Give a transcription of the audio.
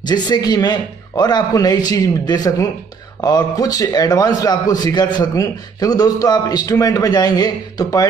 जिससे कि मैं और आपको नई चीज़ दे सकूं और कुछ एडवांस आपको सिखा सकूं। क्योंकि दोस्तों आप इंस्ट्रूमेंट में जाएंगे तो पर